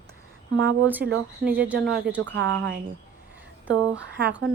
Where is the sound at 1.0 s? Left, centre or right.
Right.